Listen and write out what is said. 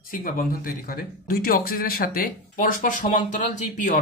Sigma বন্ধন তৈরি করে। দুইটি অক্সিজেনের সাথে পরস্পর সমান্তরাল যেই পি।